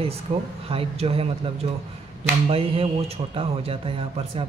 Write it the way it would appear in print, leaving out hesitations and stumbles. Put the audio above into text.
इसको हाइट जो है मतलब जो लंबाई है वो छोटा हो जाता है। यहाँ पर से आप।